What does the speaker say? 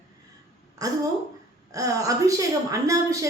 அதுவும் அபிஷேகம், அன்னாபிஷேகம்.